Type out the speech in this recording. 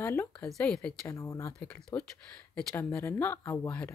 ከዛ የፈጨነውን አትክልቶች እጨምርና አዋህዳለሁ።